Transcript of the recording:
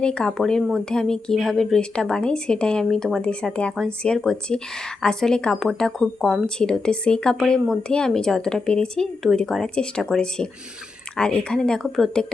এই কাপড়ের মধ্যে আমি কিভাবে ড্রেসটা বানাই সেটাই আমি তোমাদের সাথে এখন শেয়ার করছি। আসলে কাপড়টা খুব কম ছিল, তো সেই কাপড়ের মধ্যে আমি যতটা পেরেছি তৈরি করার চেষ্টা করেছি। আর এখানে দেখো প্রত্যেকটা।